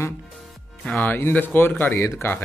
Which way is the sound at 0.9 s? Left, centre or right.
Left.